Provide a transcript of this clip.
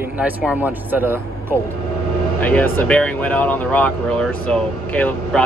Nice warm lunch instead of cold. I guess the bearing went out on the RockRoller, so Caleb brought